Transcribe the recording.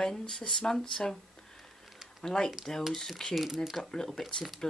Ends this month, so I like those, they're cute, and they've got little bits of blue.